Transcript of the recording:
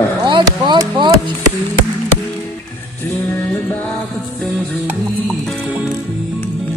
Pode, pode, pode. Dreaming about the things that we could be.